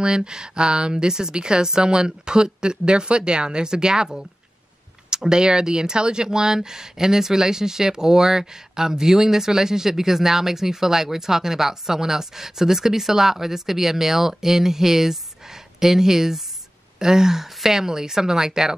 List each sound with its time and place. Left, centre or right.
0.0 s a woman's voice: right
5.1 s a woman's voice: right